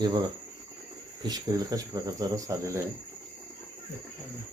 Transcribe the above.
हे बघा, फिश करीला कशा प्रकारचा रस आलेला आहे.